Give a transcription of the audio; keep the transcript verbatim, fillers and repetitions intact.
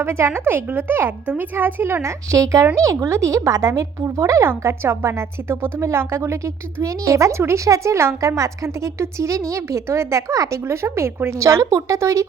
তবে জানো তো, এগুলোতে একদমই ঝাল ছিল না, সেই কারণে এগুলো দিয়ে বাদামের পুর ভরা লঙ্কার চপ বানাচ্ছি। তো প্রথমে লঙ্কাগুলোকে একটু ধুয়ে নিয়ে এবার ছুরির সাহায্যে লঙ্কার মাঝখান থেকে একটু চিড়ে নিয়ে ভেতরে দেখো আটিগুলো সব বের করে নিয়ে চলো পুরটা তৈরি।